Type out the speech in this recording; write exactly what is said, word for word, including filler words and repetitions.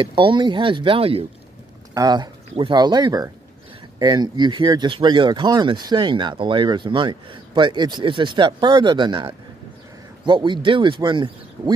It only has value uh, with our labor. And you hear just regular economists saying that, the labor is the money. But it's, it's a step further than that. What we do is when we